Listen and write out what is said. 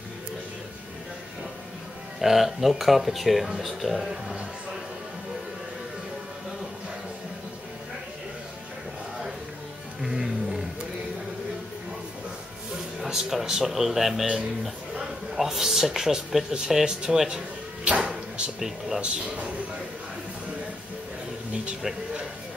No carpet here, Mr. That's got a sort of lemon, off citrus bitter taste to it. That's a B plus. You need to drink.